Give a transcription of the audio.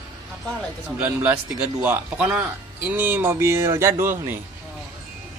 Apa lah itu namanya? 1932. Pokoknya ini mobil jadul nih. Oh.